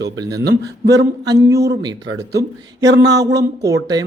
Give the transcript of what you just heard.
സ്റ്റോപ്പിൽ നിന്നും വെറും 500 മീറ്റർ അടുത്തും എറണാകുളം കോട്ടയം.